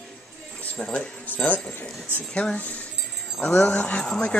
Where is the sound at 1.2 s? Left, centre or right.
Left.